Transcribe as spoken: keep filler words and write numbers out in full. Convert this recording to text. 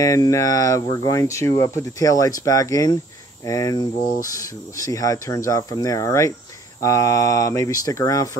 And uh, we're going to uh, put the taillights back in, and we'll see how it turns out from there. All right. Uh, maybe stick around for